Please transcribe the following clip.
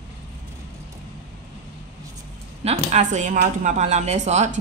နော်။ အဲ့ဆိုရင်မတို့ဒီမှာဘာလာမလဲဆိုတော့ဒီ